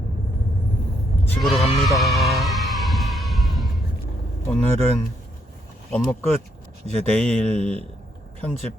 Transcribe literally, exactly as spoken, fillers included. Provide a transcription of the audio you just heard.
집으로 갑니다. 오늘은 업무 끝. 이제 내일 편집.